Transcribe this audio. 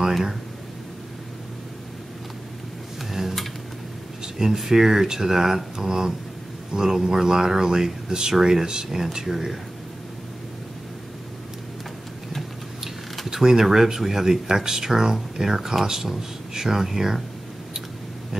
Minor. And just inferior to that, along a little more laterally, the serratus anterior. Okay. Between the ribs, we have the external intercostals shown here. And